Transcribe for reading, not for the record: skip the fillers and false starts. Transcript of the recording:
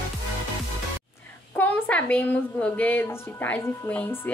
Como sabemos, blogueiros digitais influencers.